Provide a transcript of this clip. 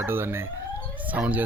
దాన్ని సౌండ్.